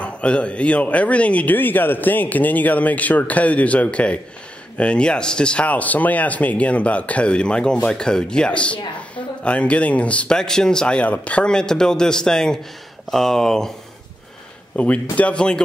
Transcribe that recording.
You know, everything you do, you got to think, and then you got to make sure code is okay. And yes, this house, somebody asked me again about code. Am I going by code? Yes. Yeah. I'm getting inspections. I got a permit to build this thing. We definitely